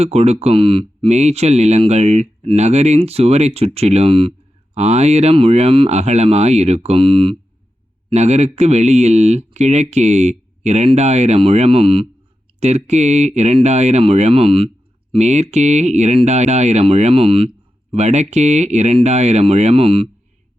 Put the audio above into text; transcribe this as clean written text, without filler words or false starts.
கொடுக்கும் மேய்ச்சல் நிலங்கள் நகரின் சுவரைச் சுற்றிலும் 1000 முழம் அகலமாயிருக்கும். நகருக்கு வெளியில் கிழக்கே 2000 முழமும், தெற்கே 2000 முழமும், மேற்கே 2000 முழமும், வடக்கே 2000 முழமும்.